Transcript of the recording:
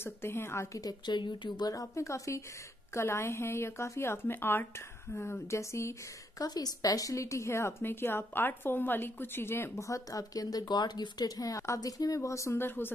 सकते हैं, architecture, YouTuber. आप में काफ़ी कलाएं हैं या काफ़ी आप में आर्ट जैसी काफ़ी स्पेशलिटी है आप में कि आप आर्ट फॉर्म वाली कुछ चीज़ें बहुत आपके अंदर गॉड गिफ्टेड हैं। आप दिखने में बहुत सुंदर हो सकते।